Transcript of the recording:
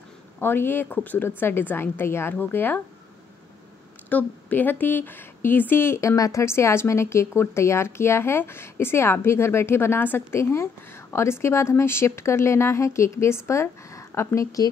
और ये खूबसूरत सा डिज़ाइन तैयार हो गया। तो बेहद ही इजी मेथड से आज मैंने केक को तैयार किया है। इसे आप भी घर बैठे बना सकते हैं। और इसके बाद हमें शिफ्ट कर लेना है केक बेस पर अपने केक।